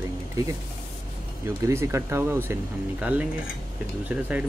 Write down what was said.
देंगे, ठीक है। जो ग्रीस इकट्ठा होगा उसे हम निकाल लेंगे। फिर दूसरे साइड।